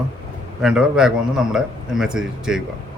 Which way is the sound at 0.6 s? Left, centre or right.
Centre.